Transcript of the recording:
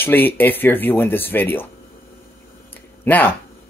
If you're viewing this video. Now,